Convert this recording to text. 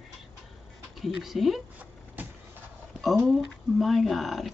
Can you see it? Oh my God.